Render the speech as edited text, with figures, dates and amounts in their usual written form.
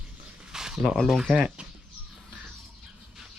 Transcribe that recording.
เราเอาลงแค่